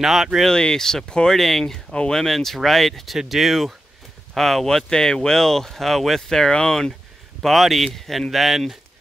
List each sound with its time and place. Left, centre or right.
0.0 s speech: centre
0.5 s speech: centre
1.9 s speech: left
2.1 s speech: centre
7.4 s speech: centre